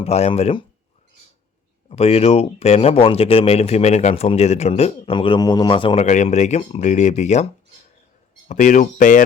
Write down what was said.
പ്രായം വരും. അപ്പോൾ ഈ ഒരു പെയറിനെ ബോൺ ചെക്ക് ചെയ്ത് മെയിലും ഫീമെയിലും കൺഫേം ചെയ്തിട്ടുണ്ട്. നമുക്കൊരു 3 മാസം കൂടെ കഴിയുമ്പോഴേക്കും ബ്രീഡ് ചെയ്യിപ്പിക്കാം. അപ്പോൾ ഈ ഒരു പെയർ.